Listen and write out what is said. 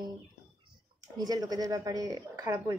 নিজের লোকেদের ব্যাপারে খারাপ বলছি।